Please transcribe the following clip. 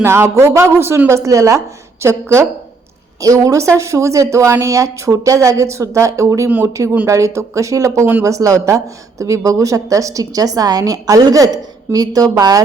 नागोबा घुसून बसलेला चक्क. एवढूसा शूज येतो आणि या छोट्या जागेत सुद्धा एवढी मोठी गुंडाळी तो कशी लपवून बसला होता तुम्ही बघू शकता. स्टिकच्या सहाय्याने अलगद मी तो बाळा.